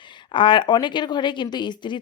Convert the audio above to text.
আর অনেকের ঘরে কিন্তু ইস্ত্রি।